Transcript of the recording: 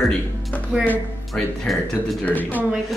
Dirty. Where? Right there, did the dirty. Oh my god.